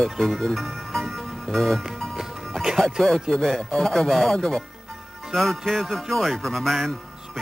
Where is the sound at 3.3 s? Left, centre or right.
Centre.